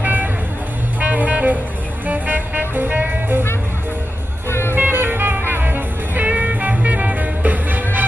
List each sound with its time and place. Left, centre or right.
0.0 s music: right
4.5 s music: left
4.7 s music: right